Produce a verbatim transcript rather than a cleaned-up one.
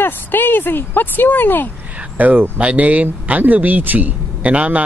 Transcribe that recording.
Daisy. What's your name? Oh, my name? I'm Luigi, and I'm